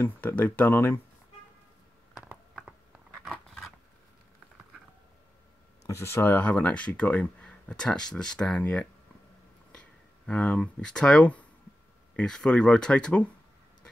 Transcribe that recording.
That they've done on him. As I say, I haven't actually got him attached to the stand yet. His tail is fully rotatable.